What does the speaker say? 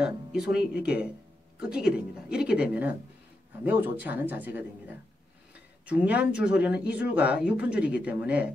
이 손이 이렇게 꺾이게 됩니다. 이렇게 되면은 매우 좋지 않은 자세가 됩니다. 중요한 줄 소리는 이 줄과 6분 줄이기 때문에.